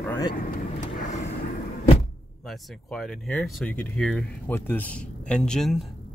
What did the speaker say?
Right. Nice and quiet in here, so you could hear what this engine.